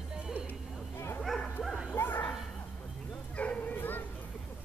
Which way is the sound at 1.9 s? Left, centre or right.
Left.